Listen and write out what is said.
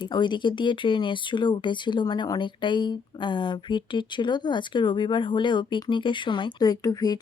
ওইদিকে দিয়ে ট্রেন এসেছিলো, উঠেছিল, মানে অনেকটাই ভিড় টিড় ছিল। তো আজকে রবিবার হলেও পিকনিকের সময় তো একটু ভিড়।